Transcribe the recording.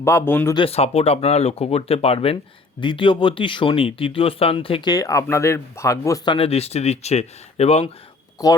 বা বন্ধুদের সাপোর্ট আপনারা লক্ষ্য করতে পারবেন। দ্বিতীয়পতি শনি তৃতীয় স্থান থেকে আপনাদের ভাগ্যস্থানে দৃষ্টি দিচ্ছে এবং।